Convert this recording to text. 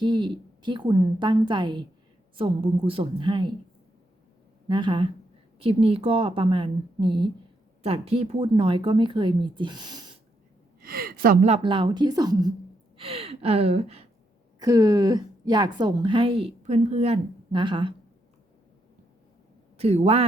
ที่คุณตั้งใจส่งบุญกุศลให้ นะคะ คลิปนี้ก็ประมาณนี้ จากที่พูดน้อยก็ไม่เคยมีจริง สำหรับเราที่ส่ง คืออยากส่งให้เพื่อนๆนะคะ ถือว่า